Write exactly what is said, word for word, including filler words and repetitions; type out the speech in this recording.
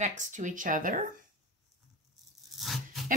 Next to each other. And